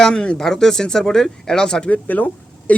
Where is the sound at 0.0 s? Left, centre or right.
Centre.